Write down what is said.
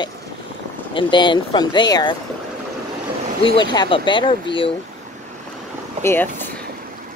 And then from there, we would have a better view if